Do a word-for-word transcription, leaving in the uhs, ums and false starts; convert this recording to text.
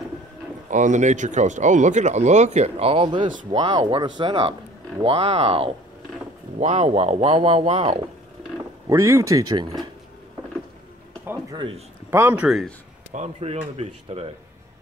On the Nature Coast. Oh, look at look at all this. Wow, what a setup. Wow. Wow, wow, wow, wow, wow. What are you teaching? Palm trees. Palm trees. Palm tree on the beach today.